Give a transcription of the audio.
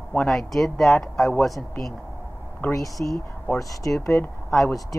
When I did that, I wasn't being greasy or stupid. I was